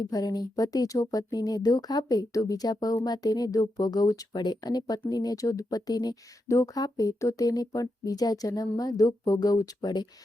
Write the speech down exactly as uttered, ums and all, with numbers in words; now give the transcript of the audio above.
ભરણી. પતિ જો પત્નીને દુઃખ આપે તો બીજા ભવમાં તેને દુઃખ ભોગવવું જ પડે અને પત્નીને જો પતિને દુઃખ આપે તો તેને પણ બીજા જન્મમાં દુઃખ ભોગવવું જ પડે.